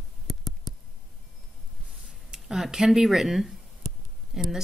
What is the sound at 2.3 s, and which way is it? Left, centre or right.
Speech, centre.